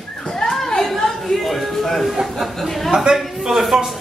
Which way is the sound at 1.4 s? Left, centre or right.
Centre.